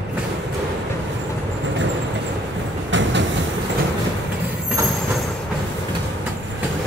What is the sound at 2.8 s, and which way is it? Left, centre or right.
Train, right.